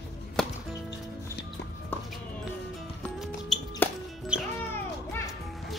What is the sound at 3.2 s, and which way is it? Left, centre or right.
Music, centre.